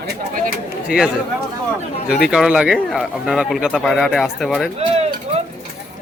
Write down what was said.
ঠিক আছে, যদি কারো লাগে আপনারা কলকাতা পায়রাহাটে আসতে পারেন।